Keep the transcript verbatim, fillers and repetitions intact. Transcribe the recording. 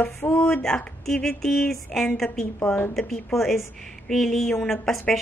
Food, activities, and the people. The people is really yung nagpa-special.